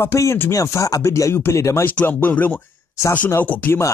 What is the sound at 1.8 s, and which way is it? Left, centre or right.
Speech, left.